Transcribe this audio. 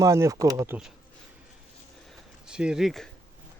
Нема ні в кого тут. Свій рік.